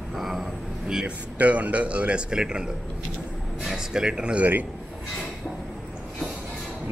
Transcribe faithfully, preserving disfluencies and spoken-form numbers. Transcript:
Lift ഉണ്ട്, അതുപോലെ escalator ഉണ്ട്. എസ്കലേറ്ററിന് കയറി.